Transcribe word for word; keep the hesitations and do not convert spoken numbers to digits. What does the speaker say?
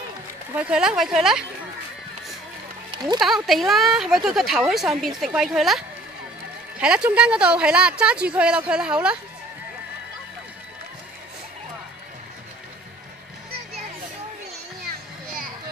餵佢啦，餵佢啦，唔好打落地啦，餵佢個頭喺上邊食，餵佢啦。係啦，中間嗰度係啦，揸住佢落佢個口啦。